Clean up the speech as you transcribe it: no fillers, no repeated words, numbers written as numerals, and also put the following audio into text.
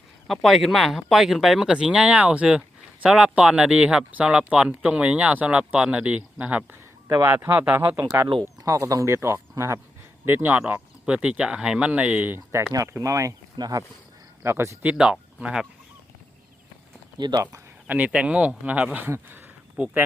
เอาปล่อยขึ้นมาปล่อยขึ้นไปมันก็สิยาวๆซื่อสำหรับตอนน่ะดีครับสำหรับตอนจงไว้ยาวสำหรับตอนน่ะดีนะครับ แต่ว่าถ้าเราต้องการลูกเราก็ต้องเด็ดออกนะครับ เด็ดยอดออกเพื่อที่จะให้มันในแตกยอดขึ้นมาใหม่นะครับ แล้วก็สิติดดอกนะครับ ติดดอก อันนี้แตงโมนะครับ ปลูกแตง